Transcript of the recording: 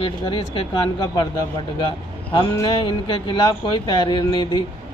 करी, इसके कान का पर्दा फट गया। हमने इनके खिलाफ कोई तहरीर नहीं दी।